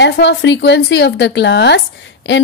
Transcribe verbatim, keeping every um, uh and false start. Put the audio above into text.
F of frequency of the class and.